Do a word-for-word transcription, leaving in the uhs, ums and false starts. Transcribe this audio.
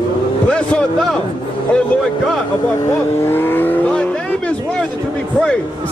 Blessed art thou, O Lord God of our fathers. Thy name is worthy to be praised.